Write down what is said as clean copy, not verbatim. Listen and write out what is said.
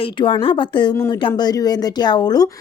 റേറ്റുമാണ്. 350 രൂപയും തെറ്റേ ആവുള്ളൂ.